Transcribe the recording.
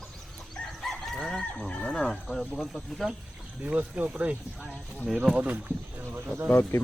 Oh, wala na. Kaya bukan tatlo dyan. Biwas ko, pre. Meron ko dun. Shout out kay.